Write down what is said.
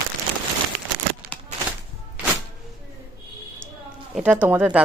এটা তোমাদের।